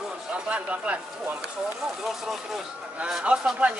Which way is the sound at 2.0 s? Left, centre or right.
Centre.